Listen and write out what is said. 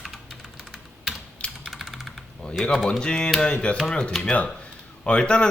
얘가 뭔지는 이제 설명드리면 일단은.